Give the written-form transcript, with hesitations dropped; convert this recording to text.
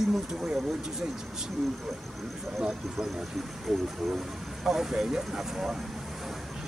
She moved to where? Where'd you say she moved where? Riverside? Not too far, now she's over Corona. Oh, okay, yeah, not far.